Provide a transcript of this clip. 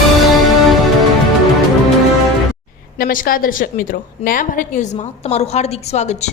નમસ્કાર દર્શક મિત્રો, નયા ભારત ન્યૂઝમાં તમારું હાર્દિક સ્વાગત છે.